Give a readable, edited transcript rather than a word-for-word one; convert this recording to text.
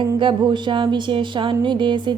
രംഗഭൂഷാ വിശേഷാന്വിതേ.